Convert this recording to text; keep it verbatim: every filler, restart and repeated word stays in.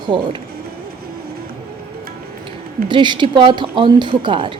দৃষ্টিপথ অন্ধকার।